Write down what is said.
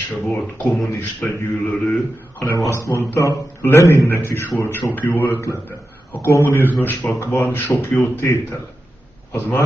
Se volt kommunista gyűlölő, hanem azt mondta, Leninnek is volt sok jó ötlete. A kommunizmusnak van sok jó tétele. Az más.